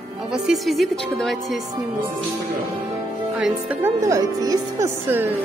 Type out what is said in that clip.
А у вас есть визиточка? Давайте я сниму. А, Инстаграм давайте. Есть у вас?